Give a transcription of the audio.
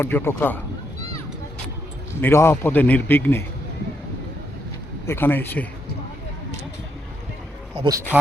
পর্যটকরা নিরাপদে নির্বিঘ্নে এখানে এসে অবস্থান।